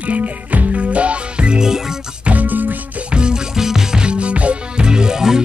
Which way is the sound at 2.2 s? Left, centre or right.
Right.